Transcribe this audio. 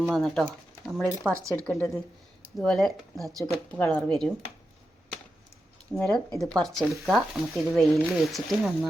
കേട്ടോ നമ്മളിത് പറിച്ചെടുക്കേണ്ടത്. ഇതുപോലെ ചുവപ്പ് കളർ വരും. അന്നേരം ഇത് പറിച്ചെടുക്കുക. നമുക്കിത് വെയിലിൽ വെച്ചിട്ട് നന്നായി.